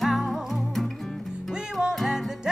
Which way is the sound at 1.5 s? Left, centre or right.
Centre.